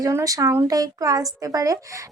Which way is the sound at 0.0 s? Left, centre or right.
Right.